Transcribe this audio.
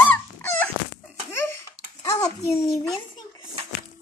I'll help you, Nivian. Thanks.